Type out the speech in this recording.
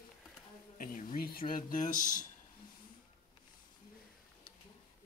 And you rethread this.